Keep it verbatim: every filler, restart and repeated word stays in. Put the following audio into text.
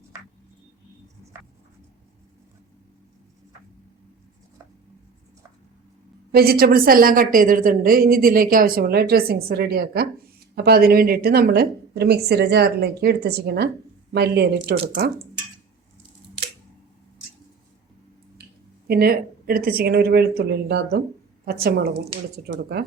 Vegetables എല്ലാം cut ചെയ്തെടുത്തിട്ടുണ്ട്. ഇനി ഇതിലേക്ക് ആവശ്യമുള്ള ഡ്രസ്സിങ്സ് റെഡിയാക്കാം. അപ്പോൾ അതിന് വേണ്ടിയിട്ട് നമ്മൾ ഒരു മിക്സിയുടെ ജാറിലേക്ക് എടുത്ത് വെച്ചിരിക്കുന്ന മല്ലിയില ഇട്ട് കൊടുക്കാം. പിന്നെ എടുത്ത് വെച്ചിരിക്കുന്ന ഒരു വെളുത്തുള്ളിയുടെ അതും പച്ചമുളകും ഒടിച്ചിട്ട് കൊടുക്കാം.